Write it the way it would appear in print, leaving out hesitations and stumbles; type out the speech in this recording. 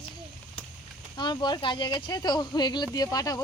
আমার বর কাজে গেছে, তো এগুলো দিয়ে পাঠাবো।